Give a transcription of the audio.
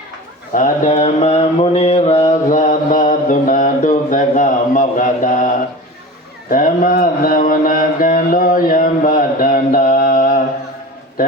Saddhammaṃ munirājassa suṇantu saggamokkhadaṃ. Dhammassavanakālo ayaṃ bhadantā.